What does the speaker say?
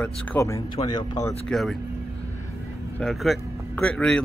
Pallets coming, 20 odd pallets going. So quick